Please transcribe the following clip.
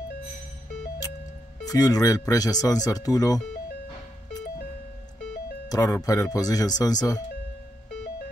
Fuel rail pressure sensor too low. Throttle pedal position sensor.